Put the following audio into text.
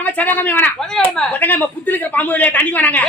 செவ்வாய்க்கிழமை வேணாம். புதன்கிழமை. புதன்கிழமை புத்துல இருக்கிற பாம்பு வெளியே தண்ணி வேணாங்க.